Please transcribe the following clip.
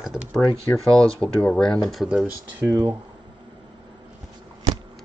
At the break here, fellas, we'll do a random for those two.